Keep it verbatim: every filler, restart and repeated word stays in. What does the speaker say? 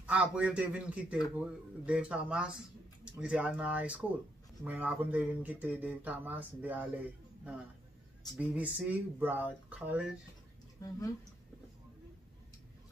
Apre l te vin kite pou Dave Thomas, li te al nan high school. Mwen apre m te vin kite Dave Thomas, m te ale nan B B C, Broward College. Mm-hmm.